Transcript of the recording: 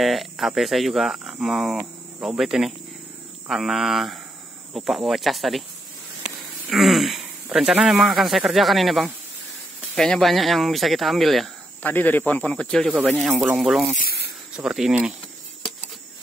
HP saya juga mau lowbat ini karena lupa bawa cas tadi. Rencana memang akan saya kerjakan ini, Bang. Kayaknya banyak yang bisa kita ambil ya. Tadi dari pohon-pohon kecil juga banyak yang bolong-bolong seperti ini nih.